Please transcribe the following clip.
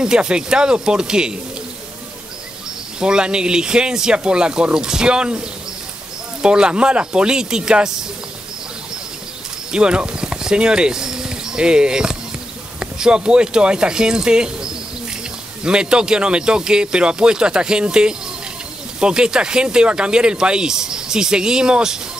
Afectados, ¿por qué? Por la negligencia, por la corrupción, por las malas políticas. Y bueno, señores, yo apuesto a esta gente, me toque o no me toque, pero apuesto a esta gente, porque esta gente va a cambiar el país. Si seguimos